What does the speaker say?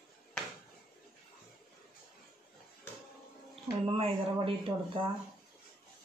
വീണ്ടും മൈദയുടെ പൊടി ഇട്ട് കൊടുക്കുക.